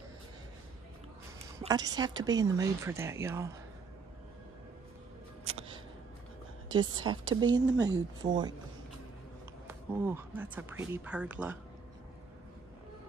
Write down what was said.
I just have to be in the mood for that, y'all. Just have to be in the mood for it. Oh, that's a pretty pergola.